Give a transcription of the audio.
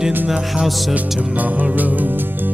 In the house of tomorrow.